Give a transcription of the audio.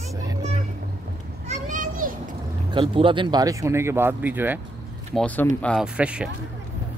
कल पूरा दिन बारिश होने के बाद भी जो है मौसम फ्रेश है।